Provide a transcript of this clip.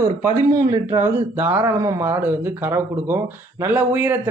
ஒரு 13 லிட்டராவது தாராளமாக மாடு வந்து கறவை கொடுக்கும். நல்ல உயரத்தில்.